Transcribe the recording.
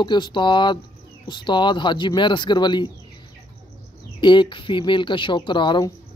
के उस्ताद हाजी मेहर असगर वाली एक फ़ीमेल का शौक़ करा रहा हूँ।